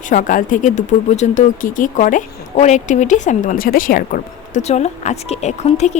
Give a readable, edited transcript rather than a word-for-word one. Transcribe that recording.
সকাল থেকে দুপুর পর্যন্ত ও কী কী করে, ওর অ্যাক্টিভিটিস আমি তোমাদের সাথে শেয়ার করব। তো চলো আজকে এখন থেকে।